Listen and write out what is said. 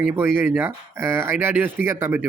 പോയി കഴിഞ്ഞാൽ അതിന്റെ അടിവശത്തേക്ക് എത്താൻ പറ്റും.